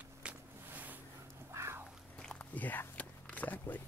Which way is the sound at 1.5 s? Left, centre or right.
Right.